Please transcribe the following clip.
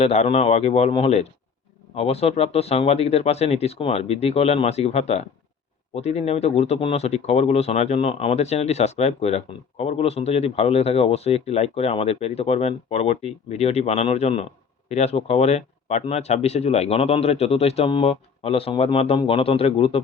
ধারণা ওয়াকিবহাল মহলের। অবসরপ্রাপ্ত সাংবাদিকদের পাশে নীতিশ কুমার, বৃদ্ধি করলেন মাসিক ভাতা। প্রতিদিন নিয়মিত গুরুত্বপূর্ণ সঠিক খবরগুলো শোনার জন্য আমাদের চ্যানেলটি সাবস্ক্রাইব করে রাখুন। খবরগুলো শুনতে যদি ভালো লেগে থাকে অবশ্যই একটি লাইক করে আমাদের প্রেরিত করবেন পরবর্তী ভিডিওটি বানানোর জন্য। ফিরে আসবো খবরে। পাটনা, 26শে জুলাই। গণতন্ত্রের চতুর্থ স্তম্ভ হলো সংবাদ মাধ্যম। গণতন্ত্রের গুরুত্ব।